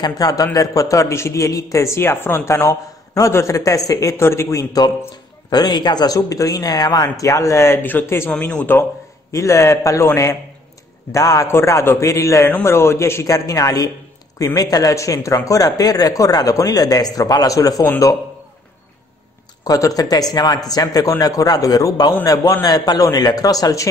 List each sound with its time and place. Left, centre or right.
0.0 s a man's voice: left
4.8 s speech: left
6.1 s a man's voice: left
7.6 s speech: left
8.3 s speech: centre
9.3 s a man's voice: left
11.1 s a man's voice: left
11.4 s a man's voice: left
19.6 s speech: left